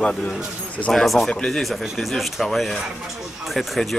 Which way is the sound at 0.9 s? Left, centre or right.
Centre.